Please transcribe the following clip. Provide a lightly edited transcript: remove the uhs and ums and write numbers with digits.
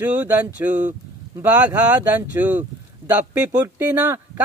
దంచు బాగా దంచు దప్పి పుట్టిన.